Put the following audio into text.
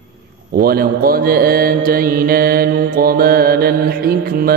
ولقد آتينا لقمان الحكمة.